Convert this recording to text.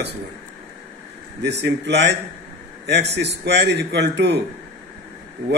Plus 1. This implies x square is equal to